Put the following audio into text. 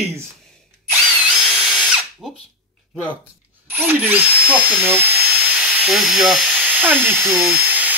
Oops. Well, all you do is froth the milk with your handy tool.